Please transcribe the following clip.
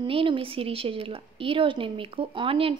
నేను మీ శిరీష జిల్లా. ఈరోజు నేను మీకు ఆనియన్